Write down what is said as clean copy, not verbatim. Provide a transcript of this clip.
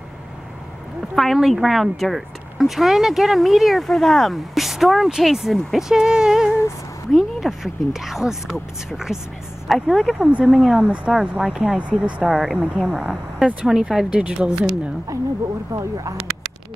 Finely ground dirt. I'm trying to get a meteor for them. Storm chasing, bitches. We need a freaking telescopes for Christmas. I feel like if I'm zooming in on the stars, why can't I see the star in my camera? It has 25 digital zoom though. I know, but what about your eyes?